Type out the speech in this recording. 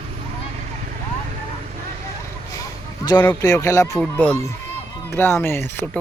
জনপ্রিয় খেলা ফুটবল। গ্রামে ছোট।